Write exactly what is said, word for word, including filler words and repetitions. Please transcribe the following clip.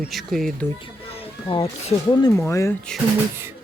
Ручки йдуть. А цього немає чомусь.